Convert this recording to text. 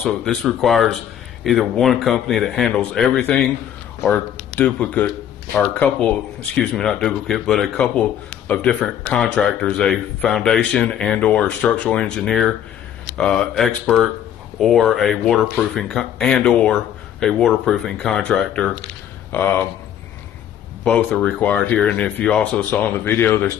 So this requires either one company that handles everything or duplicate, or a couple, excuse me, not duplicate, but a couple of different contractors, a foundation and or structural engineer expert, or a waterproofing and or a waterproofing contractor. Both are required here. And if you also saw in the video, there's